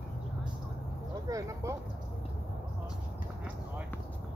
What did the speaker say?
Ok, 5-4.